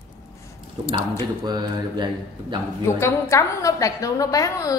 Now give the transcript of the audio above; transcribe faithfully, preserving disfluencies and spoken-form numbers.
Chuột đồng chứ chuột chuột gì? Chuột đồng chuột dừa. Chuột cống cống nó đặt đâu nó bán.